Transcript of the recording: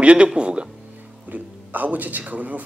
Buryo ndi kuvuga. Ahubwo ceceka.